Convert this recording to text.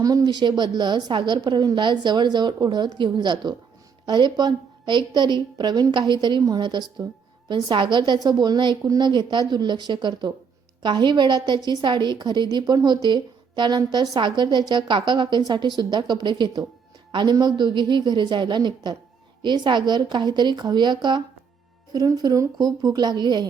म्हणून विषय बदलत सागर प्रवीणला जवळजवळ ओढत घेऊन जातो. अरे पण ऐक तरी, प्रवीण काहीतरी म्हणत असतो, पण सागर त्याचं बोलणं ऐकून न घेता दुर्लक्ष करतो. काही वेळात त्याची साडी खरेदी पण होते. त्यानंतर सागर त्याच्या काका काकींसाठी सुद्धा कपडे घेतो आणि मग दोघेही घरी जायला निघतात. ए सागर, काहीतरी खाऊया का? फिरून फिरून खूप भूक लागली आहे.